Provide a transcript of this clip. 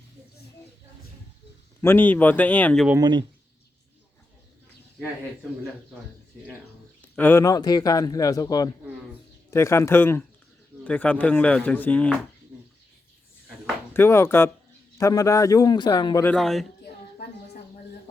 มื้อนี้บ่ได้แอ้มอยู่บ่มื้อนี้ ง่ายเฮ็ดซุมแล้วก่อนสิเอา เออเนาะ เทคานแล้วซะก่อน เทคานเทิง เทคานเทิงแล้วจั่งสิแอ้ม ถือว่าก็ธรรมดาอยู่ ช่างบ่ได้หลาย เกี่ยวปั้นบ่สั่งมาเรือ